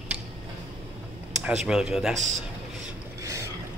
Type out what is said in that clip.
That's really good. That's.